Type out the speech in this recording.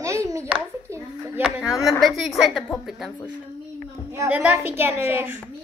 Nej, men jag fick inte. Ja, men betygsätta poppiten först. Den där fick en.